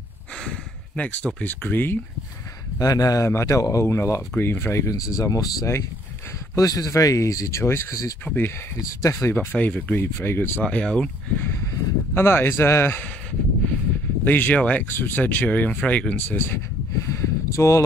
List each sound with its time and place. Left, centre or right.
0.4 s speech: centre
2.8 s speech: left
3.3 s speech: left
9.3 s speech: left
10.6 s speech: centre
11.3 s speech: left
14.2 s speech: left
14.9 s speech: left
16.3 s speech: left
17.1 s a sound: left